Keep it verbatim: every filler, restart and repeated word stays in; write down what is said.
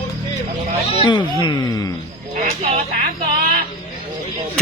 อือหือ สามต่อสามต่อ